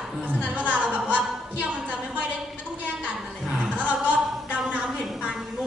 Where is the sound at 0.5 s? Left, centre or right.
Right.